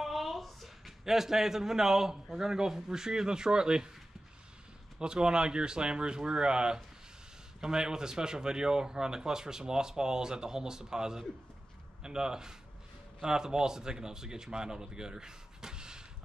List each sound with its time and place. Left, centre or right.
0.0 s a sound: centre
2.3 s speech: centre
4.9 s speech: centre